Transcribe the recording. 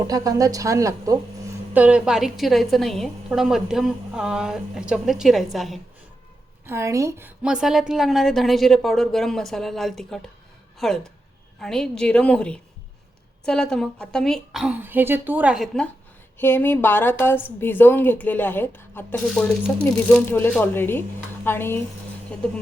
मोठा कांदा छान लागतो, तर बारीक चिरायचं नाही आहे, थोडा मध्यम ह्याच्यामध्ये चिरायचं आहे. आणि मसाल्यात लागणारे धणे जिरे पावडर, गरम मसाला, लाल तिखट, हळद आणि जिरं मोहरी. चला तर मग आता मी हे जे तूर आहेत ना, हे मी 12 तास भिजवून घेतलेले आहेत. आत्ता हे कोरडे दिसतात, मी भिजवून ठेवलेत ऑलरेडी. आणि हे.